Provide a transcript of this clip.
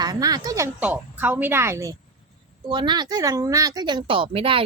นาก็ยังตอบเขาไม่ได้เลย ตัวหน้าก็ยังตอบไม่ได้